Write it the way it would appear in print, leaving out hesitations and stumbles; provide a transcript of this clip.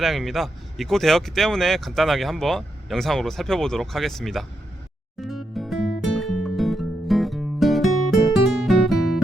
차량입니다. 입고되었기 때문에 간단하게 한번 영상으로 살펴보도록 하겠습니다.